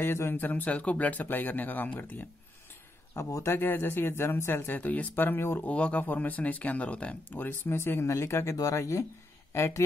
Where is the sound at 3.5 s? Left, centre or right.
Left.